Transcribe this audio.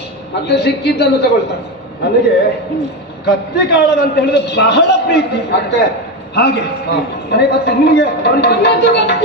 ಮತ್ತೆ ಸಿಕ್ಕಿದ್ದನ್ನು ತಗೊಳ್ತಾರೆ. ನನಗೆ ಕತ್ತಿ ಕಾಳಗ ಅಂತ ಹೇಳಿದ್ರೆ ಬಹಳ ಪ್ರೀತಿ. ಮತ್ತೆ? ಹಾಗೆ ನನಗೆ ಕತ್ತಿ, ನಿನಗೆ? ನನ್ನದು.